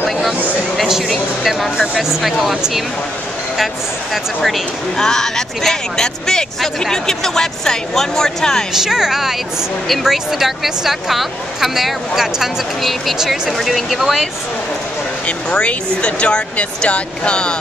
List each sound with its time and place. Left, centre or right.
1.4 s speech: centre
4.1 s speech: centre
8.7 s speech: centre
15.2 s speech: left